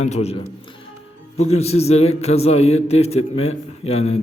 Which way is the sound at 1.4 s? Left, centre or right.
Left.